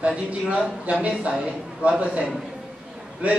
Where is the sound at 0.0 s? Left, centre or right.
Right.